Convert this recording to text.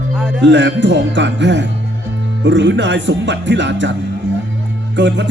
แหลมทองการแพทย์ หรือนายสมบัติพิลาจันทร์ เกิดวัน